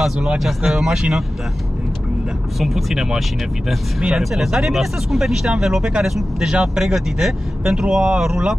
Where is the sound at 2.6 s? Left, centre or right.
Centre.